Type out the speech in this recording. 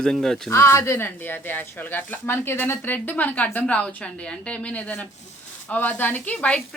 విధంగా చిన్న అదేనండి, అదే యాక్చువల్గా అట్లా మనకి ఏదైనా థ్రెడ్ మనకి అడ్డం రావచ్చు అండి. అంటే I mean ఏదైనా దానికి వైట్.